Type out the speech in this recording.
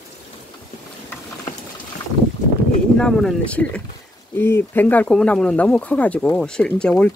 이 나무는 이 벵갈 고무나무는 너무 커가지고 이제 올